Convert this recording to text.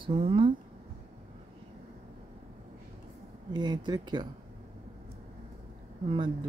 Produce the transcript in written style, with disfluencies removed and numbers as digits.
Uma. E entra aqui, ó. Uma,